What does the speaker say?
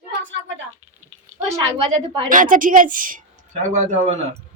ও শাক বাজাতে পারে। আচ্ছা ঠিক আছে। শাক বাজাতে হবে না।